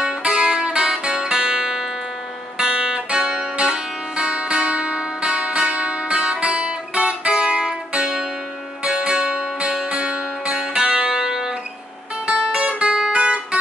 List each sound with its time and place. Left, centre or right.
0.0 s music: right
5.2 s guitar: right
8.8 s music: right
13.1 s guitar: right